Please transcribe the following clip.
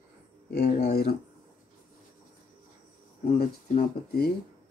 7,000, 3,40.